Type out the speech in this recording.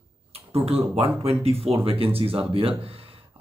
Total 124 vacancies are there.